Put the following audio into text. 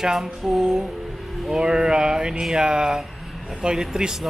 Shampoo or any toiletries, no?